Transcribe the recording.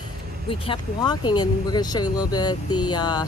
We kept walking, and we're going to show you a little bit the